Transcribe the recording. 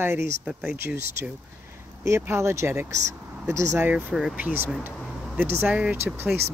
But by Jews too. The apologetics, the desire for appeasement, the desire to place